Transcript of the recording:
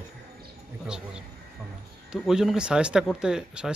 একে অপরের সঙ্গে। তো ওই জন্যকে সাহায্য করতে।